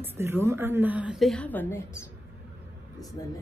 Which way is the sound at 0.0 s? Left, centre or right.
Centre.